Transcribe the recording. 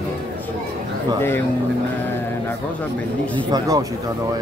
Ed è una cosa bellissima. Fagocitano.